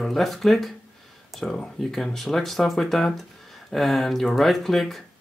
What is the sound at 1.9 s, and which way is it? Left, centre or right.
Speech, centre.